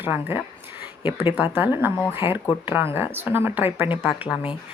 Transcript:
எப்படி பார்த்தாலும் நம்ம ஹேர் கொட்டுறாங்க. ஸோ நம்ம ட்ரை பண்ணி பார்க்கலாமே.